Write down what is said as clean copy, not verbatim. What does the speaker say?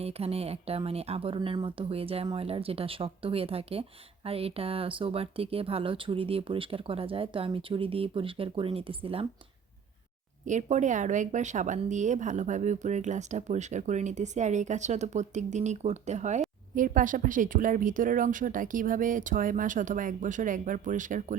এখানে একটা মানে আবরণের মতো হয়ে যায় ময়লার, যেটা শক্ত হয়ে থাকে। আর এটা সোবার থেকে ভালো ছুরি দিয়ে পরিষ্কার করা যায়, তো আমি ছুরি দিয়ে পরিষ্কার করে নিতেছিলাম। এরপরে আরও একবার সাবান দিয়ে ভালোভাবে উপরের গ্লাসটা পরিষ্কার করে নিতেছি। আর এই কাজটা তো প্রত্যেক দিনই করতে হয়। এর পাশাপাশি চুলার ভিতরের অংশটা কিভাবে 6 মাস অথবা 1 বছর একবার পরিষ্কার করলে।